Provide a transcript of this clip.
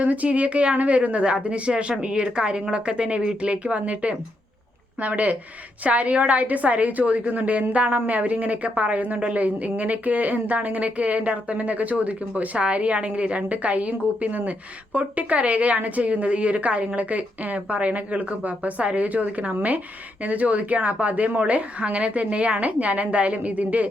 ഒന്ന് ചിരിയൊക്കെയാണ് വരുന്നത്. അതിനുശേഷം ഈ ഒരു കാര്യങ്ങളൊക്കെ തന്നെ വീട്ടിലേക്ക് വന്നിട്ട് നമ്മുടെ ശാരിയോടായിട്ട് സരയു ചോദിക്കുന്നുണ്ട്, എന്താണ് അമ്മ അവരിങ്ങനെയൊക്കെ പറയുന്നുണ്ടല്ലോ, ഇങ്ങനെയൊക്കെ എന്താണ് ഇങ്ങനെയൊക്കെ എന്റെ അർത്ഥം എന്നൊക്കെ ചോദിക്കുമ്പോൾ ശാരിയാണെങ്കിൽ രണ്ട് കൈയും കൂപ്പി നിന്ന് പൊട്ടിക്കരയുകയാണ് ചെയ്യുന്നത് ഈ ഒരു കാര്യങ്ങളൊക്കെ പറയണ കേൾക്കുമ്പോൾ. അപ്പോൾ സരയു ചോദിക്കണം, അമ്മേ എന്ന് ചോദിക്കുകയാണ്. അപ്പോൾ അതേ മോളെ അങ്ങനെ തന്നെയാണ്, ഞാൻ എന്തായാലും ഇതിന്റെ